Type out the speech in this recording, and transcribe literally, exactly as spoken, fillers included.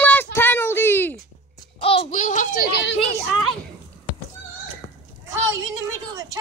Last penalty. Oh, we'll have to get P I. Carl, you're in the middle of a.